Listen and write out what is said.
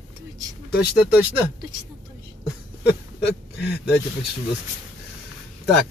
Точно. Точно, точно? Точно, точно. Дайте почешу нос. Так.